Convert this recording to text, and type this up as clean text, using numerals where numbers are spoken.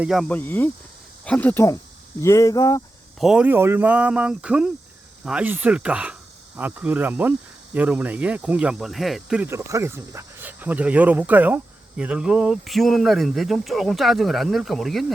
이게 한번 이 환태통 얘가 벌이 얼마만큼 있을까, 그거를 한번 여러분에게 공개 한번 해 드리도록 하겠습니다. 한번 제가 열어볼까요? 얘들 그 비 오는 날인데 좀 조금 짜증을 안 낼까 모르겠네.